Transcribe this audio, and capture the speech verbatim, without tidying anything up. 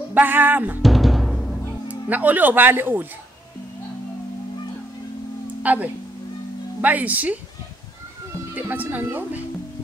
Bahama. Na oli obale oli. Abe. Baishi. Te matina ndome.